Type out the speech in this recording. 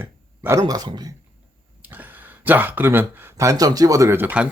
나름 가성비. 자, 그러면 단점 찝어드려야죠.